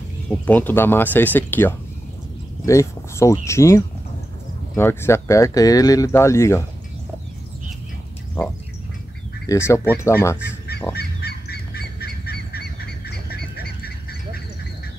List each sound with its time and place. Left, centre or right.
0.5 s speech: centre
9.5 s speech: centre
11.0 s goose: left